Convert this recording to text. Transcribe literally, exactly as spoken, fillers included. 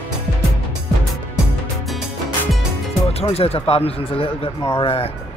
So it turns out that badminton's a little bit more uh,